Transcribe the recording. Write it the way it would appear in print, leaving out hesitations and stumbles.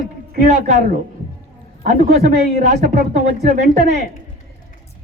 క్రీడాకారులు. అందుకోసమే ఈ రాష్ట్ర ప్రభుత్వం వచ్చిన వెంటనే.